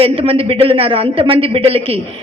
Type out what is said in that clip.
ఎంతమంది బిడ్డలు ఉన్నారో అంతమంది బిడ్డలకి.